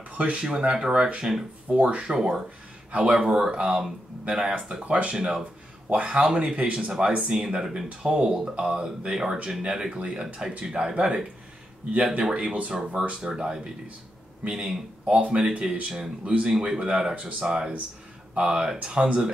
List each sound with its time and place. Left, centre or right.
0.1 s a sound: right
0.4 s speech: right
4.8 s speech: right
5.1 s speech: centre
5.9 s speech: right
7.2 s speech: right
11.9 s speech: right
12.3 s speech: right